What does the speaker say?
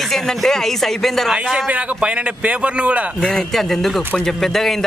Ice ఏంటంటే ice అయిపోయిన తర్వాత ఐస్ అయిపోయినాక పైన పేపర్ ను కూడా నేనైతే అంతెందుకు కొంచెం పెద్దగా అయిన.